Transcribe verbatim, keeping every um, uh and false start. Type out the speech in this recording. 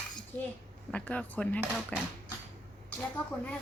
โอเค แล้วก็คนให้เข้ากัน แล้วก็คนให้